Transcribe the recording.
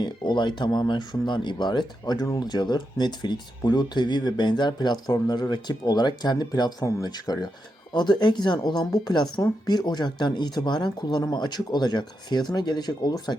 Olay tamamen şundan ibaret. Acun Ilıcalı, Netflix, BluTV ve benzer platformlara rakip olarak kendi platformunu çıkarıyor. Adı Exxen olan bu platform 1 Ocak'tan itibaren kullanıma açık olacak. Fiyatına gelecek olursak.